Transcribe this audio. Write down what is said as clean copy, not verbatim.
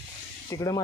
तिकडं.